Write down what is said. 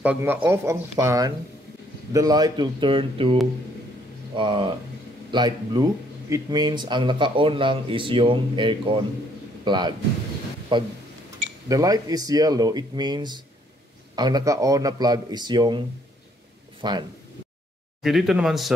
Pag ma-off ang fan, the light will turn to light blue. It means ang naka-on lang is yung aircon plug. Pag the light is yellow, it means ang naka-on na plug is yung fan. Okay, dito naman sa